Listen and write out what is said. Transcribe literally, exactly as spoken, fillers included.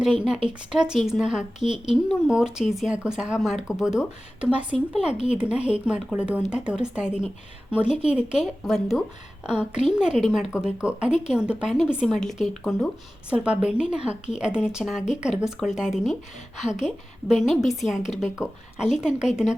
ಅಂದರೆ ಇನ್ನು ಎಕ್ಸ್ಟ್ರಾ ಚೀಸ್ನ ಹಾಕಿ ಇನ್ನೂ ಮೋರ್ ಚೀಸಿಯಾಗೂ ಸಹ ಮಾಡ್ಕೋಬೋದು. ತುಂಬ ಸಿಂಪಲಾಗಿ ಇದನ್ನು ಹೇಗೆ ಮಾಡ್ಕೊಳ್ಳೋದು ಅಂತ ತೋರಿಸ್ತಾ ಇದ್ದೀನಿ. ಮೊದಲಿಗೆ ಇದಕ್ಕೆ ಒಂದು ಕ್ರೀಮ್ನ ರೆಡಿ ಮಾಡ್ಕೋಬೇಕು. ಅದಕ್ಕೆ ಒಂದು ಪ್ಯಾನ್ ಬಿಸಿ ಮಾಡಲಿಕ್ಕೆ ಇಟ್ಕೊಂಡು ಸ್ವಲ್ಪ ಬೆಣ್ಣೆನ ಹಾಕಿ ಅದನ್ನು ಚೆನ್ನಾಗಿ ಕರಗಿಸ್ಕೊಳ್ತಾ ಇದ್ದೀನಿ. ಹಾಗೆ ಬೆಣ್ಣೆ ಬಿಸಿ ಆಗಿರಬೇಕು, ಅಲ್ಲಿ ತನಕ ಇದನ್ನು.